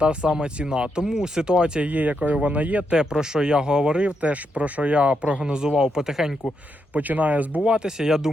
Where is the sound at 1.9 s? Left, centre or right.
Right.